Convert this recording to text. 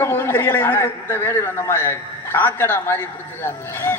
போகுதுன்னு தெரியல எனக்கு. இந்த வேடு வந்த மாதிரி காக்கடா மாதிரி பிடிச்சிருக்காங்க.